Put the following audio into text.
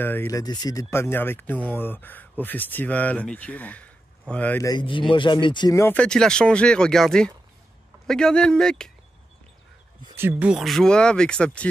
Il a décidé de pas venir avec nous au festival. Un métier, moi. Voilà, il a dit, moi j'ai un métier. Mais en fait, il a changé, regardez. Regardez le mec. Petit bourgeois avec sa petite.